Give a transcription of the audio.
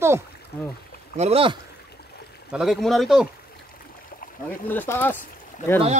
Ito. Oh. Pangalawa na. Lalagay ko muna rito. Lalagay ko muna sa taas. Yan.